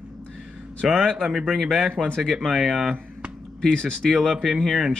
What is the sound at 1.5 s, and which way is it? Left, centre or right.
Speech, centre.